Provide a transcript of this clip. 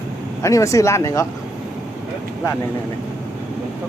อันนี้มันชื่อร้านหยังเกาะ ร้านหยังเนี่ย